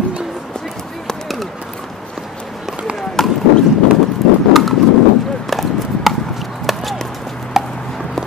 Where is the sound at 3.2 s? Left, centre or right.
Centre.